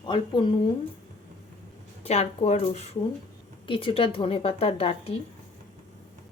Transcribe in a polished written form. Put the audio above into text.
অল্প নুন, 4 কোয়া রসুন, কিছুটা ধনেপাতার ডাঁটি।